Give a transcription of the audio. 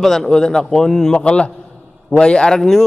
Badan oodan aqoonin maqla, waayo aragnimo.